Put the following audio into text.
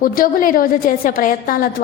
ఉద్యోగులు ఈ రోజు చేసే ప్రయత్నాల